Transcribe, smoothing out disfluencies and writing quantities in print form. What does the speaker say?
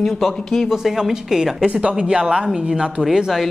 um toque que você realmente queira. Esse toque de alarme de natureza, ele